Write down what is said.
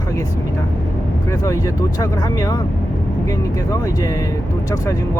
하겠습니다. 그래서 이제 도착을 하면 고객님께서 이제 도착 사진과